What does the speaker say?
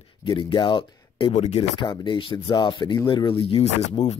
getting out, able to get his combinations off, and he literally used his movement.